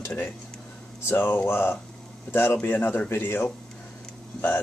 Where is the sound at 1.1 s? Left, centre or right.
Left.